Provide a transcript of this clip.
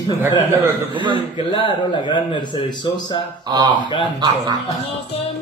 La Quinta de Tucumán. Claro, la gran Mercedes Sosa con canto.